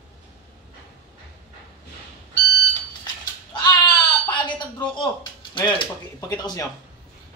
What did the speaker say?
Ah! Pangit ang draw ko! Ngayon, ipakita ko sa inyo.